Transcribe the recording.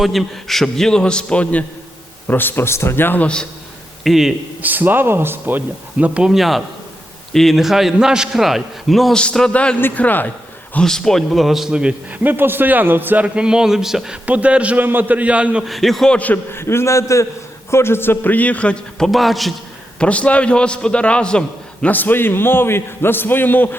Щоб діло Господнє розпространялось і слава Господня наповняла. І нехай наш край, многострадальний край, Господь благословить. Ми постійно в церкві молимося, подержуємо матеріально і хочемо. І ви знаєте, хочеться приїхати, побачити, прославити Господа разом на своїй мові, на своєму.